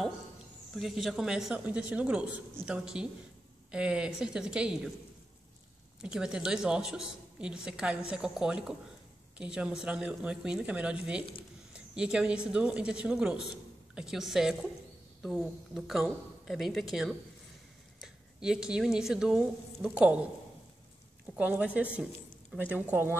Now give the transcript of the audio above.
Porque aqui já começa o intestino grosso. Então aqui é certeza que é íleo. Aqui vai ter dois óstios, íleo cecal e um cecocólico, que a gente vai mostrar no equino, que é melhor de ver. E aqui é o início do intestino grosso. Aqui o ceco do cão, é bem pequeno. E aqui o início do cólon. O cólon vai ser assim, vai ter um cólon.